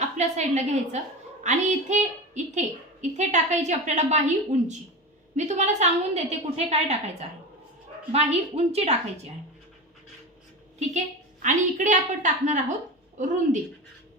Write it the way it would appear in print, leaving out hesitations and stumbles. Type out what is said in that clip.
आपल्या साईडला घ्यायचं आणि इथे इथे इथे टाकायची आपल्याला बाही उंची. मी तुम्हाला सांगून देते कुठे काय टाकायचं आहे. बाही उंची टाकायची आहे, ठीक आहे. आणि इकडे आपण टाकणार आहोत रुंदी.